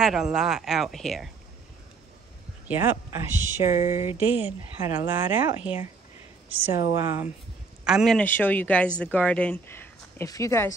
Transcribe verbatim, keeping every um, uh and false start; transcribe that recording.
Had a lot out here. Yep, I sure did. Had a lot out here. So um, I'm gonna show you guys the garden. If you guys